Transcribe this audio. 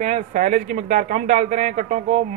हैं, साइलेज की मिकदार कम डालते रहें कट्टों को।